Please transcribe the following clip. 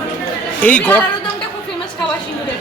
এই আলুর দমটা খুব ফেমাস খাবার সিঙ্গুরের।